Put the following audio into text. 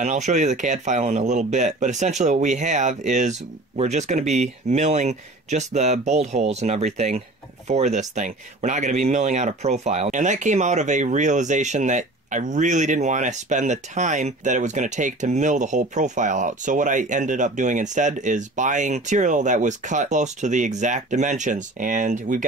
And I'll show you the CAD file in a little bit, but essentially what we have is we're just going to be milling just the bolt holes and everything for this thing. We're not going to be milling out a profile. And that came out of a realization that I really didn't want to spend the time that it was going to take to mill the whole profile out. So what I ended up doing instead is buying material that was cut close to the exact dimensions. And we've got